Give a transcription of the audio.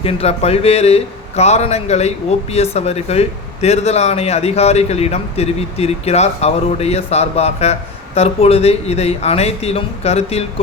என்ற பல்வேறு காரணங்களை ஓபிஎஸ் அவர்கள் தேர்தல் ஆணைய அதிகாரிகளிடம் தெரிவித்திருக்கிறார். அவருடைய சார்பாக தற்பொழுது இதை அனைத்திலும் கருத்தில்.